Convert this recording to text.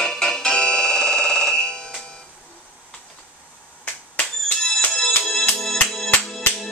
(no speech)